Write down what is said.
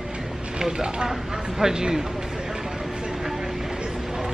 Dobra. Wychodzimy.